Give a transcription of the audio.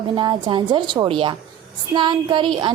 પગના ઝાંઝર છોડ્યા. સ્નાન કરી.